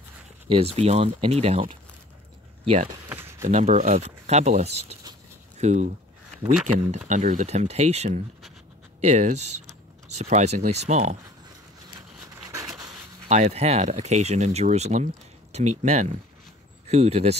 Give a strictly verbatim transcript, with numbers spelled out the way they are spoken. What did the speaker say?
Is beyond any doubt. Yet the number of Kabbalists who weakened under the temptation is surprisingly small. I have had occasion in Jerusalem to meet men who to this